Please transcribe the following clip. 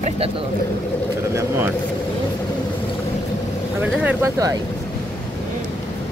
Presta todo. Pero mi amor. A ver, déjame ver cuánto hay.